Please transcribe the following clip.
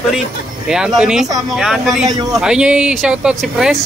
Anthony. Kay Anthony. Kay Anthony. Ayaw niyo i-shoutout si Pres?